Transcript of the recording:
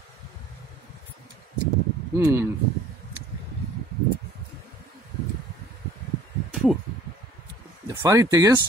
Phew. The funny thing is,